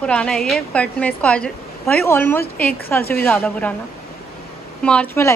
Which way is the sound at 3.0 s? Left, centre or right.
Left.